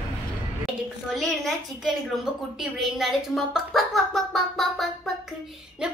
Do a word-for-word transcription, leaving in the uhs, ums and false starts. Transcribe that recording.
இதுக்கு சொல்லியிருந்தேன் சிக்கனுக்கு ரொம்ப குட்டி பிரெயின்னால சும்மா buck buck buck buck buck buck buck பக்குன்னு.